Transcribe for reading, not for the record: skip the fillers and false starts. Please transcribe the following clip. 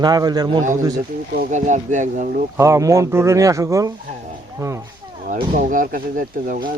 না পারলে আর মন্টু দুইজন। তুমি কওগার আর দু একজন লোক। হ্যাঁ, মন্টুরে নিয়ে আসো কল। হ্যাঁ। আর কওগার কাছে যাইতে যাও।